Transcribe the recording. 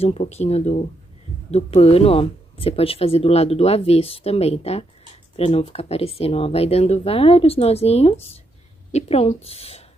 Um pouquinho do pano, ó. Você pode fazer do lado do avesso também, tá? Pra não ficar aparecendo, ó. Vai dando vários nozinhos e pronto.